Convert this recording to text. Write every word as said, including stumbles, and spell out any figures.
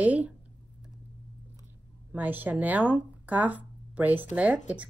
My Chanel cuff bracelet. It's